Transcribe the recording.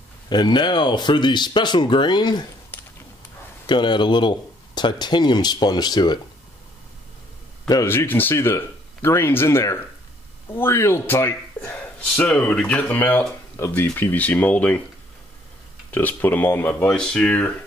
And now for the special grain, gonna add a little titanium sponge to it. Now, as you can see, the grain's in there real tight. So to get them out of the PVC molding, just put them on my vise here.